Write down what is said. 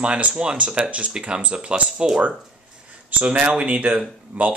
Minus 1, so that just becomes a plus 4. So now we need to multiply.